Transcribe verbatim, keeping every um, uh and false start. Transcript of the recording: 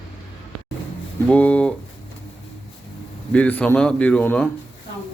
Bu biri sana, biri ona. Tamam.